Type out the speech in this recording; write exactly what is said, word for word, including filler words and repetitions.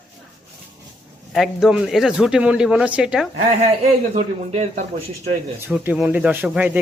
একদম এটা ঝুটি মুন্ডি মনে হচ্ছে এটা। হ্যাঁ হ্যাঁ, এই যে ঝুটি মুন্ডি, এই তার বৈশিষ্ট্য এই যে। ঝুটি মুন্ডি দর্শক ভাই।